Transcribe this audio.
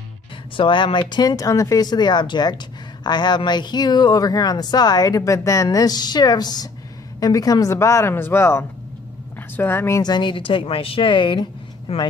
So I have my tint on the face of the object. I have my hue over here on the side, but then this shifts and becomes the bottom as well. So that means I need to take my shade and my